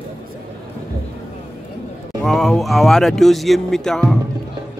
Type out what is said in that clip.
Waaw, a waɗa deuxième mi-temps.